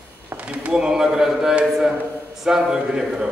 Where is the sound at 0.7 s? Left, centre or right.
Centre.